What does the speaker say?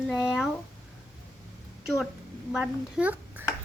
แล้ว จดบันทึก